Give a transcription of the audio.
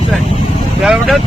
तेवढ्याच.